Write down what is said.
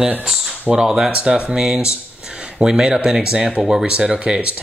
What all that stuff means. We made up an example where we said, okay, it's